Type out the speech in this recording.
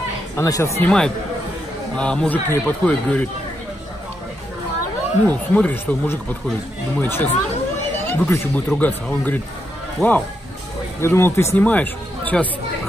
Она сейчас снимает, а мужик к ней подходит, говорит, ну, смотрит, что мужик подходит, думает, сейчас выключу, будет ругаться. А он говорит: вау, я думал, ты снимаешь, сейчас.